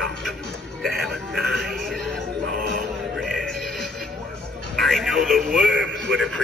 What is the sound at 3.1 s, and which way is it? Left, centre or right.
Music, centre.